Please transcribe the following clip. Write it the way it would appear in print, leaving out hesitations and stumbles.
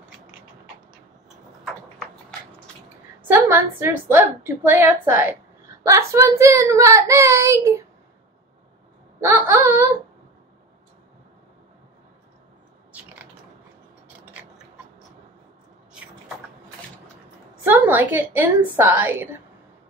Some monsters love to play outside. Last one's in, rotten egg! Uh-uh. Some like it inside.